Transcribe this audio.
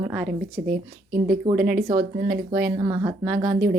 ആരംഭിച്ചത്. ഇന്ത്യക്ക് ഉടനടി സ്വാതന്ത്ര്യം നൽകുക എന്ന മഹാത്മാഗാന്ധിയുടെ.